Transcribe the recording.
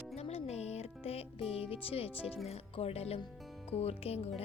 നമ്മൾ നേരത്തെ വേവിച്ച് വെച്ചിരുന്ന കുടലും കൂർക്കയും കൂടെ.